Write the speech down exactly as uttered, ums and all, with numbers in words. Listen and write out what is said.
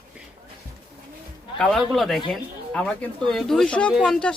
কালারগুলো দেখেন, আমরা কিন্তু এগুলোর সঙ্গে দুইশো পঞ্চাশ।